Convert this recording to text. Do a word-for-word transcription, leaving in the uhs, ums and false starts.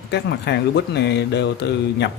Các mặt hàng Rubik này đều từ nhập.